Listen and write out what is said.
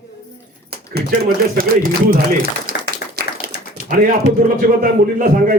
Christian मधले सगळे हिंदू झाले आणि हे आपण दुर्लक्ष करता. मुलींना सांगायचं.